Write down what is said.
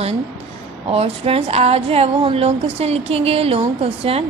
और स्टूडेंट्स, आज जो है वो हम लॉन्ग क्वेश्चन लिखेंगे। Long question.